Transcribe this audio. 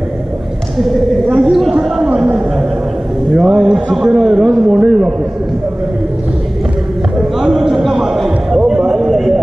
यार, हुन छक्के नाल रन मोड़ने ही वापस।